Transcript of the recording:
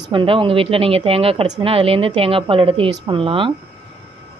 பண்ணுறேன். உங்கள் வீட்டில் நீங்கள் தேங்காய் கிடச்சிதுன்னா அதுலேருந்து தேங்காய் பால் எடுத்து யூஸ் பண்ணலாம்.